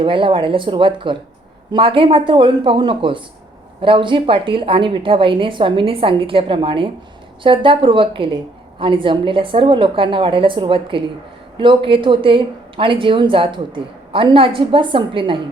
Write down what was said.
जेवायला वाढायला सुरुवात कर. मागे मात्र वळून पाहू नकोस. रावजी पाटील आणि विठाबाईने स्वामींनी सांगितल्याप्रमाणे श्रद्धापूर्वक केले आणि जमलेल्या सर्व लोकांना वाढायला सुरुवात केली. लोक येत होते आणि जेवून जात होते. अन्न अजिबात संपले नाही.